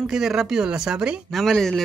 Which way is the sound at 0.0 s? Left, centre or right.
Centre.